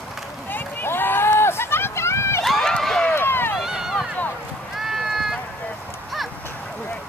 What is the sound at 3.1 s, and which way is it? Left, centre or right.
Run, left.